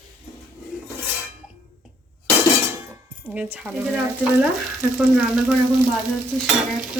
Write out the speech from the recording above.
রাত্রিবেলা এখন রান্নাঘর এখন বাজে হচ্ছে 8:30।